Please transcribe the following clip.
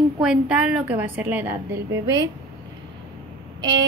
En cuenta lo que va a ser la edad del bebé.